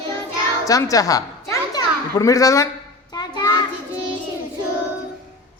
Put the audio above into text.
చంచహ. ఇప్పుడు మీరు చదవండి.